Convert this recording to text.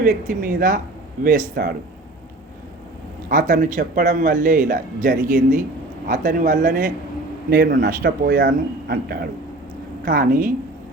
వ్యక్తి మీద వేస్తాడు. అతను చెప్పడం వల్లే ఇలా జరిగింది, అతని వల్లనే నేను నష్టపోయాను అంటాడు. కానీ.